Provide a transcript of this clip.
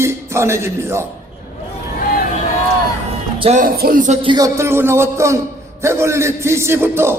탄핵입니다. 자, 손석희가 들고 나왔던 태블릿 PC부터.